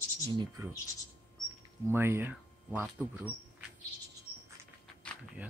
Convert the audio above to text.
Ini bro, umai ya, watu bro. Ya.